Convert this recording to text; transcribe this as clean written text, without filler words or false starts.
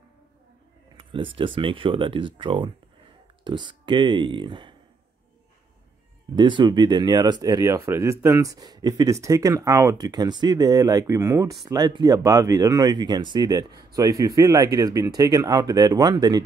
Let's just make sure that is drawn to scale. This will be the nearest area of resistance. If it is taken out, you can see there, like we moved slightly above it. I don't know if you can see that. So if you feel like it has been taken out, that one, then it